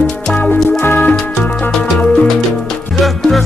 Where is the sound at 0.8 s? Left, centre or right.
Left.